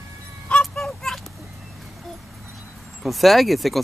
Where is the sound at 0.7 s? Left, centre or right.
Centre.